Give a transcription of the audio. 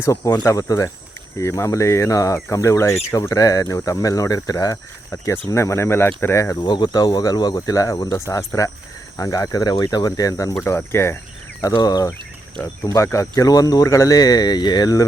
ಸೊಪ್ಪು ಅಂತ ಬರ್ತದೆ. ಈ ಮಾಮೂಲಿ ಏನೋ ಕಂಬಳಿ ಹುಳ ಹೆಚ್ಕೊಬಿಟ್ರೆ ನೀವು ತಮ್ಮ ಮೇಲೆ ನೋಡಿರ್ತೀರ, ಅದಕ್ಕೆ ಸುಮ್ಮನೆ ಮನೆ ಮೇಲೆ ಹಾಕ್ತಾರೆ. ಅದು ಹೋಗುತ್ತೋ ಹೋಗಲ್ವೋ ಗೊತ್ತಿಲ್ಲ, ಒಂದು ಶಾಸ್ತ್ರ ಹಂಗೆ ಹಾಕಿದ್ರೆ ಹೋಯ್ತಾ ಬಂತೆ ಅಂತ ಅಂದ್ಬಿಟ್ಟು. ಅದಕ್ಕೆ ಅದು ತುಂಬ ಕೆಲವೊಂದು ಊರುಗಳಲ್ಲಿ ಎಲ್ಲಿ.